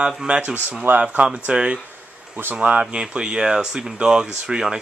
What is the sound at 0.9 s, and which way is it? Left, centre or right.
Speech, right.